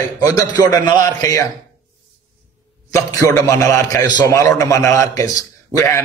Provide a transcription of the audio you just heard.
Oo dadkii oo dhan nala arkayaan, dadkii oo dhan baa nala arkaya, Soomaali oo dhan baa nala arkaysa wixii aan.